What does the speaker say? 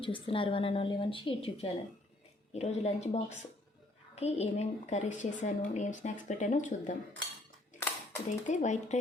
చూస్తున్నారు one and only one YouTube channel. ఈరోజు lunch బాక్స్కి ఏమేం కర్రీస్ చేశాను, ఏం స్నాక్స్ పెట్టానో చూద్దాం. ఇదైతే వైట్ రైస్.